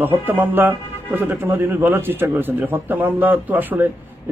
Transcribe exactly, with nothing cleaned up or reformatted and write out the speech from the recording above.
হত্যা মামলা, professor doctor Mohammad Yunus বলার চেষ্টা করেছেন যে হত্যা মামলা তো আসলে।